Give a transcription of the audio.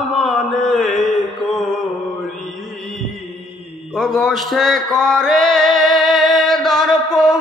মনে করি। ও গোষ্ঠে করে দর্প।